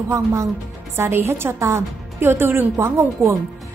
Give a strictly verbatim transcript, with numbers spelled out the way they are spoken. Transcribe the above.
Hoang mang, ra đây hết cho ta, tiểu tử đừng quá ngông cuồng.